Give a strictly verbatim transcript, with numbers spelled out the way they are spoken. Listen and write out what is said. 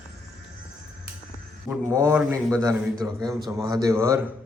Good morning બધાને મિત્રો, કેમ છો? મહાદેવ હર.